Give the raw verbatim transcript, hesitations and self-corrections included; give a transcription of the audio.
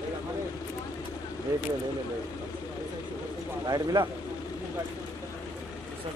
देख ले ले ले ले लाइट मिला।